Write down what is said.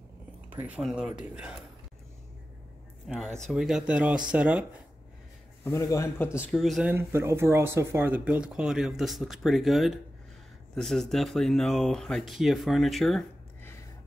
Pretty funny little dude. All right, so we got that all set up. I'm gonna go ahead and put the screws in, but overall so far the build quality of this looks pretty good. This is definitely no IKEA furniture.